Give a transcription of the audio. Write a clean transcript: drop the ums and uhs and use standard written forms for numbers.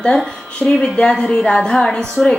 तर श्री विद्याधरी राधा आणि सुरेखा.